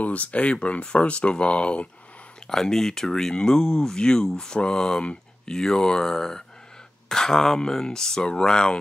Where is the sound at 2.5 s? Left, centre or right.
Centre.